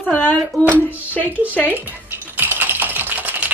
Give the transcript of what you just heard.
Vamos a dar un shaky shake.